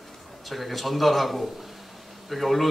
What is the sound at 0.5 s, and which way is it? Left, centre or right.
Speech, centre.